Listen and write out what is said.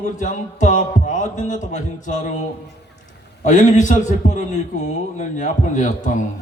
గురించి ఎంత ప్రాధాన్యత వహించారో, ఎన్ని విషయాలు చెప్పారో మీకు నేను జ్ఞాపకం చేస్తాను.